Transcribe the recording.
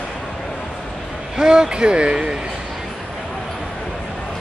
Okay.